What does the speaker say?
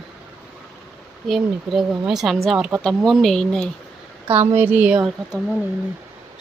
এমনি করে ঘুমাইছে। আমি যে ওর কথা মনেই নাই, কামেরই ওর কথা মনেই নেই।